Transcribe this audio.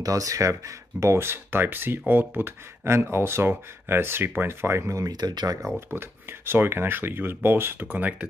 Does have both Type-C output and also a 3.5mm jack output. So you can actually use both to connect it.